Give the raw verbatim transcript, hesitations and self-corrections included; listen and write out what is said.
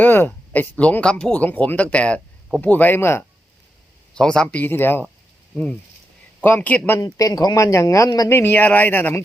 ออไอ้หลงคำพูดของผมตั้งแต่ ผมพูดไว้เมื่อ สองสามปีที่แล้ว อืม ความคิดมันเป็นของมันอย่างนั้น มันไม่มีอะไรนะนะมึง